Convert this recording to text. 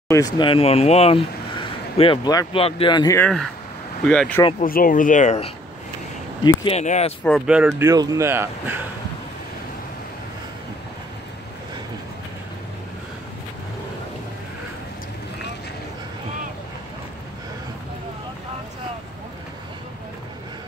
Police 911. We have Black Bloc down here. We got Trumpers over there. You can't ask for a better deal than that.